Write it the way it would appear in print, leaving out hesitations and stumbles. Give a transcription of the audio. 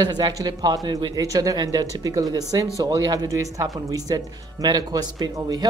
Has actually partnered with each other and they're typically the same. So all you have to do is tap on reset MetaQuest pin over here.